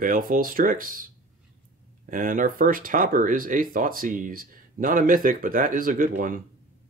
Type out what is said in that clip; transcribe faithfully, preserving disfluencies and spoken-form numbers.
Baleful Strix. And our first topper is a Thoughtseize. Not a mythic, but that is a good one.